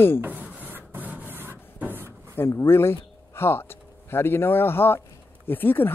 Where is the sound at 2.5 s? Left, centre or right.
Left.